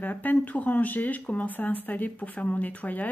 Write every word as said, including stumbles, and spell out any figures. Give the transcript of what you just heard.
À peine tout rangé, je commence à installer pour faire mon nettoyage.